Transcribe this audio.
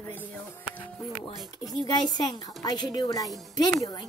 Video, we like, if you guys think I should do what I've been doing.